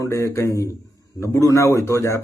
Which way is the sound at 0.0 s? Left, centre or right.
Left.